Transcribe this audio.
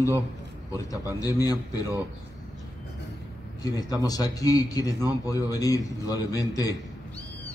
Por esta pandemia, pero quienes estamos aquí, quienes no han podido venir, indudablemente.